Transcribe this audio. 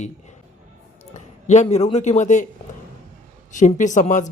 या मिरवणुकीमध्ये शिंपी समाज.